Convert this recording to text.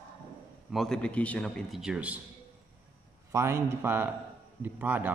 Multiplication of integers. Find the product.